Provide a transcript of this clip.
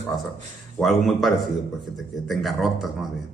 Pasa. O algo muy parecido, pues que te engarrotas más bien.